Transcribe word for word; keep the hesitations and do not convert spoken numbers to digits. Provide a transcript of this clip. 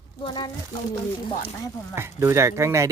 ตัวนั้นเอาตัวคีย์บอร์ดมาให้ผมหน่อย ดูจากข้างใน